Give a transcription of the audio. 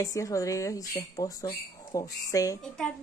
Jessie Rodríguez y su esposo José.